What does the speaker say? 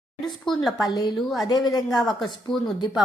2 స్పూన్ల పల్లీలు, అదేవిధంగా 1 స్పూన్ ఉద్దిపప్పు.